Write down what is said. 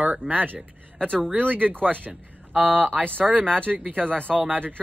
Start magic? That's a really good question. I started magic because I saw a magic trick.